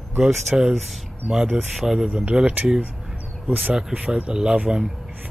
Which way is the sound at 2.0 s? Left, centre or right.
Right.